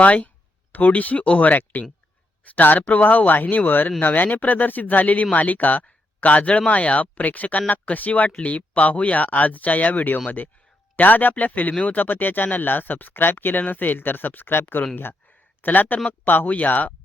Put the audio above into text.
Bye थोडीशी over acting. Star प्रवाह वाहिनीवर नव्याने प्रदर्शित झालेली मालिका काजळमाया प्रेक्षकांना कशी वाटली पाहूया आजच्या या व्हिडिओमध्ये. त्याआधी आपल्या फिल्मी उचापत या चॅनलला सबस्क्राईब केलं नसेल तर सबस्क्राईब करून घ्या. चला तर मग पाहूया.